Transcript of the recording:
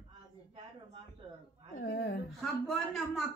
خبونا ما.